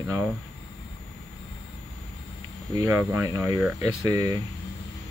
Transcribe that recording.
Now we have on it now here SA.